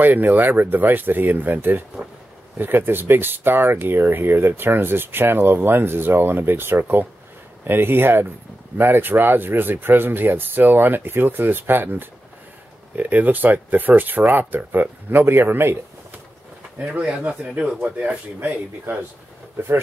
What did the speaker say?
Quite an elaborate device that he invented. It's got this big star gear here that turns this channel of lenses all in a big circle. And he had Maddox rods, Risley prisms, he had sill on it. If you look through this patent, it looks like the first phoropter, but nobody ever made it. And it really has nothing to do with what they actually made, because the first